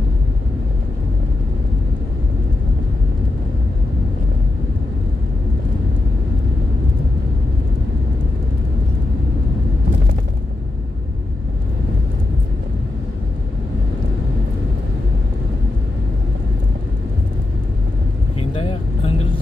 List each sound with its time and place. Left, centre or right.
18.5 s vehicle: left